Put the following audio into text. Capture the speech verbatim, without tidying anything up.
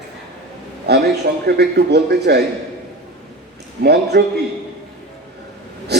আমি সংক্ষেপে একটু বলতে চাই, মন্ত্র কি?